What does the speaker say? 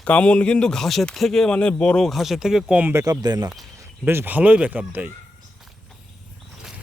Come on কিন্তু ঘাসের থেকে, মানে বড় ঘাসের থেকে কম ব্যাকআপ দেয় না, বেশ ভালোই ব্যাকআপ দেয়।